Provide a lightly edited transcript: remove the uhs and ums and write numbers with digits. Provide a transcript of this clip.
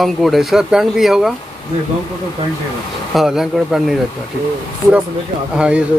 Long coat है, इसका pant भी होगा? नहीं, लॉन्ग कोट में पैंट नहीं रहता। हाँ, लॉन्ग कोट में पैंट नहीं रहता, ठीक। पूरा हाँ, ये।